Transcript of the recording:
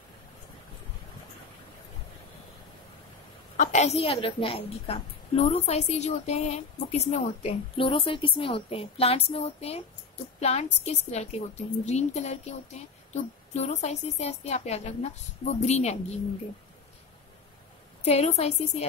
आप ऐसे याद रखना एल्गी का। क्लोरोफाइसी जो होते हैं वो किस में होते हैं? क्लोरोफिल किस में होते हैं? प्लांट्स में होते हैं। तो प्लांट्स किस कलर के होते हैं? ग्रीन कलर के होते हैं। तो क्लोरोफाइसी से ऐसे आप याद रखना वो ग्रीन एल्गी होंगे। फेरोफाइसी से।